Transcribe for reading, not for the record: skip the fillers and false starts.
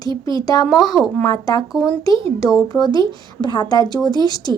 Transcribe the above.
পিতামহ, মাতা কুন্তী, দ্রৌপদী, ভ্রাতা যুধিষ্ঠির।